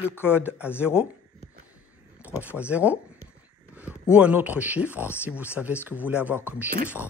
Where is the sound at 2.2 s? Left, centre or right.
Centre.